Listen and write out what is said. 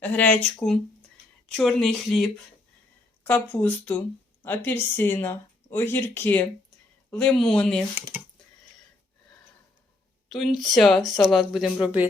Гречку, чорний хліб, капусту, апельсина, огірки, лимони, тунця салат будемо робити.